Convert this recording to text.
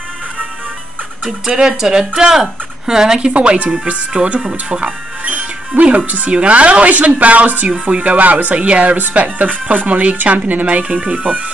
Da, da, da, da, da, da. Thank you for waiting. We've restored your Pokemon to full health. We hope to see you again. I love the way she like bows to you before you go out. It's like, yeah, respect the Pokemon League champion in the making, people.